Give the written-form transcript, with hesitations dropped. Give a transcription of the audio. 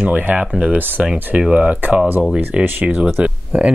Happened to this thing to cause all these issues with it.